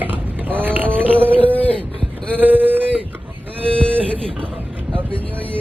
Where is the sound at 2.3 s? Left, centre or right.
Right.